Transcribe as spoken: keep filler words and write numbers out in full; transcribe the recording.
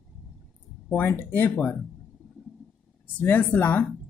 Point A पर Snell's law.